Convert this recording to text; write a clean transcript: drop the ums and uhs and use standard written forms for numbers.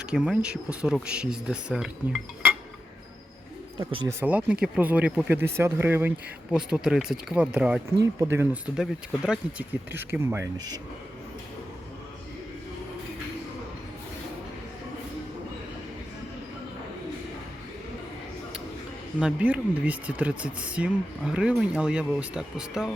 Менші по 46 десертні. Також є салатники прозорі по 50 гривень, по 130 квадратні, по 99 квадратні, тільки трішки менше. Набір 237 гривень, але я би ось так поставив.